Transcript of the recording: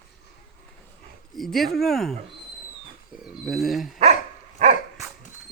Іди туди. Мене.